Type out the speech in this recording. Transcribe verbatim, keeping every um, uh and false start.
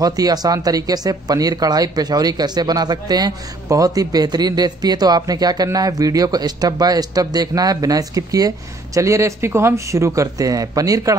बहुत ही आसान तरीके से पनीर कढ़ाई पेशावरी कैसे बना सकते हैं, बहुत ही बेहतरीन रेसिपी है। तो आपने क्या करना है, वीडियो को step by step देखना है बिना स्किप किए। चलिए रेसिपी को हम शुरू करते हैं। पनीर कढ़ाई।